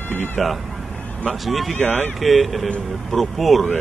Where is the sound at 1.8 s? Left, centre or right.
Centre.